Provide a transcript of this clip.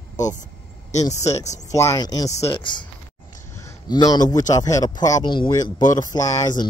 of insects, flying insects, none of which I've had a problem with, butterflies and